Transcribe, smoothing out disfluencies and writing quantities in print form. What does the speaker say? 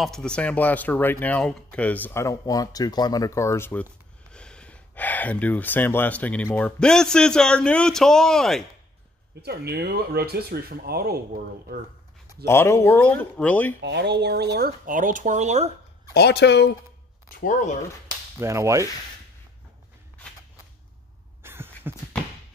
Off to the sandblaster right now because I don't want to climb under cars with and do sandblasting anymore. This is our new toy! It's our new rotisserie from Auto World. Or Auto World? Really? Auto Whirler? Auto Twirler? Auto Twirler. Vanna White.